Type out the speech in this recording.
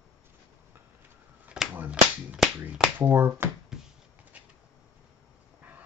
1, 2, 3, 4.